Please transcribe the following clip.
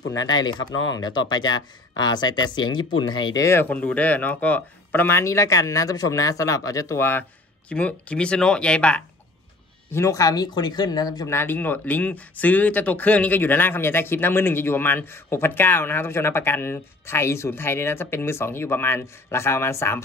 ปุ่นนะได้เลยครับน้อง เดี๋ยวต่อไปจะ ใส่แต่เสียงญี่ปุ่นให้เด้อคนดูเด้อเนาะก็ประมาณนี้แล้วกันนะท่านผู้ชมนะสำหรับเอาเจ้าตัว คิมิซุโนะยายบะ ฮิโนคามิโคนิเคิลนะท่านผู้ชมนะลิงก์ซื้อเจ้าตัวเครื่องนี้ก็อยู่ด้านล่างคำบรรยายใต้คลิปนะมือหนึ่งจะอยู่ประมาณ 6,900 นะครับท่านผู้ชมนะประกันไทยศูนย์ไทยเลยนะถ้าเป็นมือสองจะอยู่ประมาณราคาประมาณ